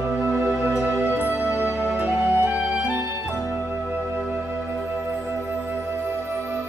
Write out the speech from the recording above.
(no speech)